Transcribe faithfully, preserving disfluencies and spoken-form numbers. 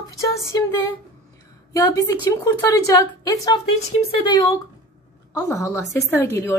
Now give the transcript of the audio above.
Yapacağız şimdi? Ya bizi kim kurtaracak? Etrafta hiç kimse de yok. Allah Allah, sesler geliyor.